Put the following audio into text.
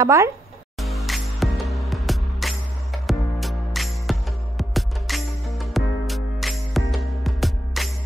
আবার।